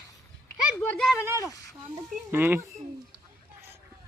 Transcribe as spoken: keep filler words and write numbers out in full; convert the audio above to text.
হে বর যাবে না। হুম।